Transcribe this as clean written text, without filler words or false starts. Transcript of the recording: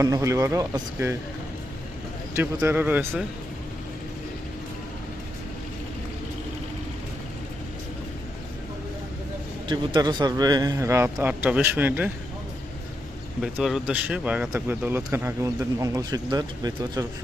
কর্ণফুলী 12 আজকে টিপু 13 রয়েছে। টিপু 13 ছাড়বে রাত 8টা 20 মিনিটে বেতুয়ার উদ্দেশ্যে। বাঘা থাকবে দৌলত খান, হাকিমুদ্দিন, মঙ্গল শিকদার, বেতুয়া।